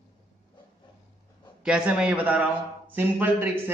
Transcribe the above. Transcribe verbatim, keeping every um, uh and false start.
कैसे मैं ये बता रहा हूं, सिंपल ट्रिक्स है।